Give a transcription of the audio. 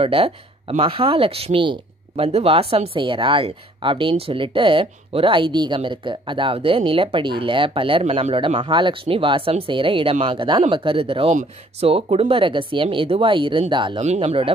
மகாலட்சுமி வந்து வாசம் செய்யறாள் அப்படின்னு சொல்லிட்டு ஒரு ஐதீகம் இருக்குது. அதாவது நிலப்படியில் பலர் நம்மளோட மகாலட்சுமி வாசம் செய்கிற இடமாக தான் நம்ம கருதுகிறோம். ஸோ குடும்ப ரகசியம் எதுவாக இருந்தாலும் நம்மளோட